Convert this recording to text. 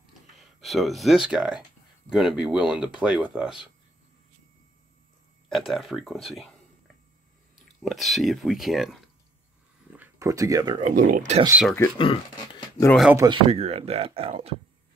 So is this guy going to be willing to play with us at that frequency? Let's see if we can't put together a little test circuit that'll help us figure that out.